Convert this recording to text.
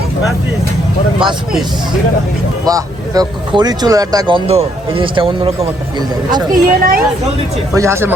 5 piece. বাহ, এটা খড়ি চুলার একটা গন্ধ, এই জিনিসটা অন্যরকম একটা ফিল দেয়, বুঝছো? আজকে ইয়ে নাই। ওই যে হাঁসের।